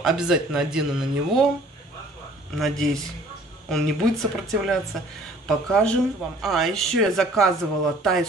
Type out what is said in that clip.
Обязательно одену на него. Надеюсь, он не будет сопротивляться. Покажем вам. А, еще я заказывала Тай.